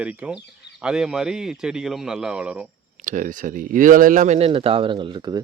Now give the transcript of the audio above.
அதிகரிக்கும். அதே மாதிரி செடிகளும் நல்லா வளரும். சரி சரி. இதுகள் எல்லாம் என்னென்ன தாவரங்கள் இருக்குது?